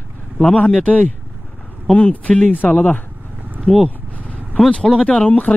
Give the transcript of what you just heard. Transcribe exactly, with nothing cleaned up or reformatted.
Lama hamya tei. Om feelings alada. O. Haman solo khate aram.